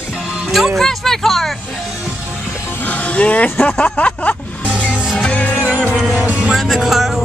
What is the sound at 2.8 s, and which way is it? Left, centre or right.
Speech, left.